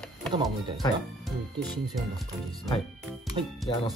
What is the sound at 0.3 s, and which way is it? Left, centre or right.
Speech, centre.